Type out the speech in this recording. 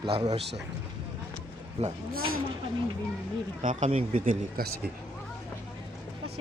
Flowers eh. Plants. Wala naman kaming binili. Wala kaming binili kasi. Kasi.